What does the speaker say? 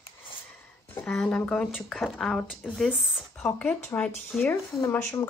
And I'm going to cut out this pocket right here from the mushroom